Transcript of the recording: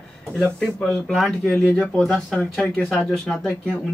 Electric plant के लिए जो पौधा संरक्षण के साथ जो स्नातक किए।